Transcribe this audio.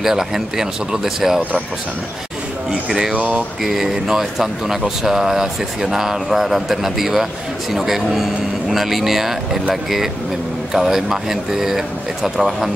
A la gente y a nosotros desear otras cosas, ¿no? Y creo que no es tanto una cosa excepcional, rara, alternativa, sino que es una línea en la que cada vez más gente está trabajando.